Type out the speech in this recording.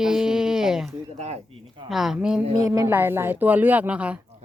ซื้อก็ได้ ค่ะมีหลายหลายตัวเลือกนะคะ